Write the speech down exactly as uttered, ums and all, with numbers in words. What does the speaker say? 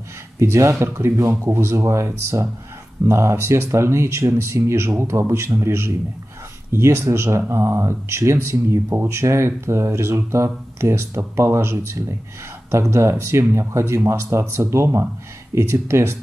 Педиатр к ребенку вызывается, а все остальные члены семьи живут в обычном режиме. Если же член семьи получает результат теста положительный, тогда всем необходимо остаться дома. Эти тесты